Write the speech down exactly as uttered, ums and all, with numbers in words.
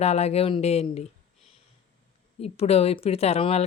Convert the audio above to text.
అలాగే ఉండేయండి. ఇప్పుడు ఇప్పుడు తరం వాళ్ళకి.